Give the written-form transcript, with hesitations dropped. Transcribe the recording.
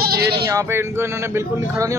ये नहीं, यहाँ पे इनको इन्होंने बिल्कुल नहीं खड़ा नहीं।